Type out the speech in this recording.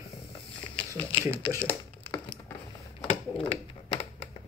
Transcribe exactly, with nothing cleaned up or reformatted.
So, naka-seal pa siya. Oh.